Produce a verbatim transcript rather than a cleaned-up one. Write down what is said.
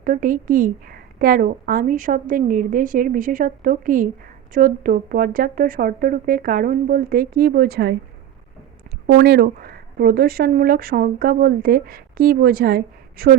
শর্তটি কী? তেরো, আমি শব্দের নির্দেশের বিশেষত্ব কী? চোদ্দো, পর্যাপ্ত শর্তরূপে কারণ বলতে কী বোঝায়? পনেরো, প্রদর্শনমূলক সংজ্ঞা বলতে কী বোঝায়? ষোলো।